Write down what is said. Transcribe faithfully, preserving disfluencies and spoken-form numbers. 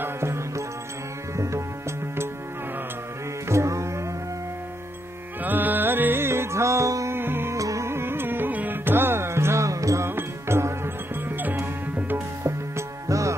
Jham.